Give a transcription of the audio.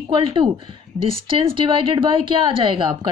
Equal to distance divided by क्या आ जाएगा आपका?